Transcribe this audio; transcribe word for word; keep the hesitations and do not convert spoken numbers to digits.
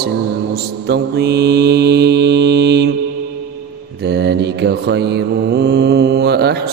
المستقيم. ذلك خير وأحسن.